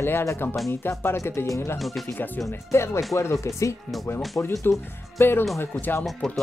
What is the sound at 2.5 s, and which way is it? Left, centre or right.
Speech, left.